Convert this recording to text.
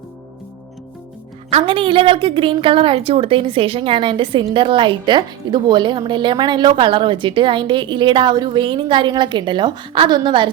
അങ്ങനെ ഇലകൾക്ക് green colour അടിച്ചു കൊടുത്തതിന് ശേഷം ഞാൻ അതിന്റെ സെൻറ്ററിലായിട്ട് ഇതുപോലെ നമ്മുടെ lemon yellow colour വെച്ചിട്ട് അതിന്റെ ഇലയുടെ ആ ഒരു വെയിനും കാര്യങ്ങളൊക്കെ ഉണ്ടല്ലോ അതൊന്ന് വരച്ചു.